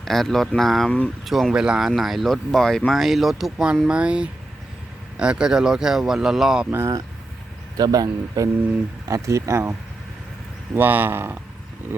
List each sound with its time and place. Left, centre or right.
0.0 s speech: centre
0.9 s speech: centre
1.2 s speech: centre
3.8 s speech: centre
6.7 s speech: right
7.8 s speech: right
10.8 s speech: right